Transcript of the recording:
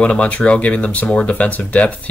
Going to Montreal, giving them some more defensive depth.